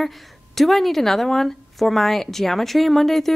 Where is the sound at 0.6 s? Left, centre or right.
Centre.